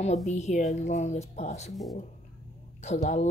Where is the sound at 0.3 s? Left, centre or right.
Left.